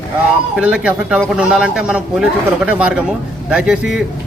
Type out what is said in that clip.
పిల్లలకి ఎఫెక్ట్ అవ్వకుండా ఉండాలంటే మనం పోలియో చుక్కలు ఒకటే మార్గము. దయచేసి.